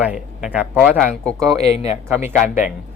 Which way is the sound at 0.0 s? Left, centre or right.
Centre.